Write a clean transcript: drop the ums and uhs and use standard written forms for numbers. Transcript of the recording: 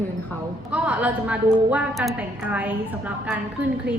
เขา ก็เราจะมาดูว่าการแต่งกายสำหรับการขึ้นคลิ